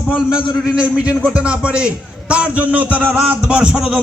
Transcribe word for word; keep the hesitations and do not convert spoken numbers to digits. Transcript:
বল majority নিয়ে meeting করতে না পারে, তার জন্য তারা রাতভর ষড়যন্ত্র।